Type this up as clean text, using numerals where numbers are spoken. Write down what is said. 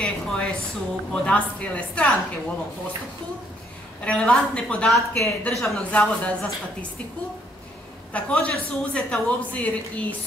Koje su podastrijele stranke u ovom postupku, relevantne podatke Državnog zavoda za statistiku. Također su uzeta u obzir i